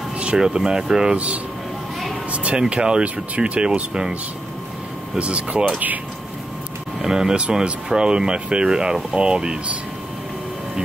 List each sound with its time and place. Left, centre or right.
0.2 s speech: centre
1.1 s speech: right
7.0 s speech: centre